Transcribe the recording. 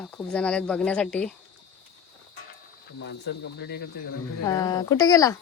खूप जण आलेत बघण्यासाठी. माणसं कंप्लीट. कुठे गेला?